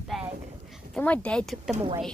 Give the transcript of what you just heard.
Bag. I think my dad took them away.